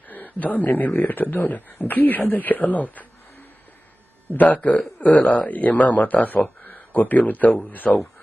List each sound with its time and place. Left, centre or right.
0.1 s a man's voice: left
4.4 s a man's voice: left